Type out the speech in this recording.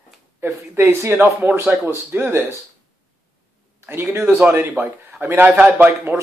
If they see enough motorcyclists do this, and you can do this on any bike. I mean, I've had